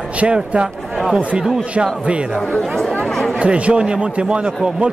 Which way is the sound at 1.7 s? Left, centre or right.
Right.